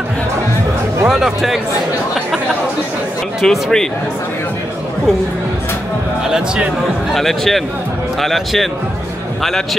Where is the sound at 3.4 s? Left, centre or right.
Centre.